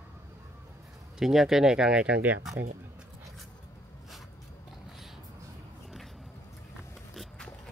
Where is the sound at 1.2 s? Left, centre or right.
Centre.